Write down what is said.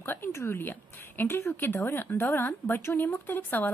का इंटरव्यू लिया। इंटरव्यू के दौरान बच्चों ने मुख्तलिफ सवाल।